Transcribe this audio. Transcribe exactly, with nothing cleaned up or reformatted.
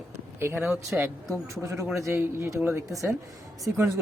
এখানে হচ্ছে একদম ছোট ছোট করে যে ইয়েটাগুলো দেখতেছেন, সিকোয়েন্সগুলো।